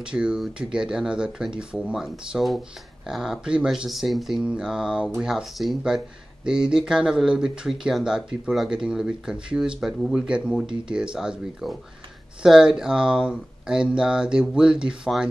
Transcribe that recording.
To get another 24 months. So pretty much the same thing we have seen, but they kind of a little bit tricky on that. People are getting a little bit confused, but we will get more details as we go. Third, and they will define.